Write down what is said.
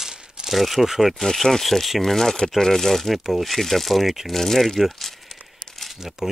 Просушивать на солнце семена, которые должны получить дополнительную энергию.